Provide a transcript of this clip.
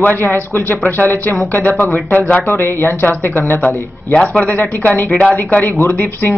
शिवाजी हायस्कूलचे प्रशालेचे मुख्याध्यापक विठ्ठल जाटोरे यांच्या हस्ते करण्यात आले. या स्पर्धेच्या ठिकाणी क्रीडा अधिकारी गुरदीप सिंग.